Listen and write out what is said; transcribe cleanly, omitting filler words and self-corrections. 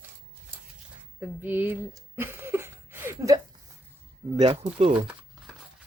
বিল। দেখো তো।